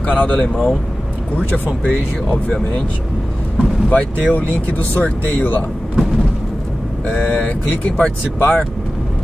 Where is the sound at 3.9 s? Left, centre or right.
Left.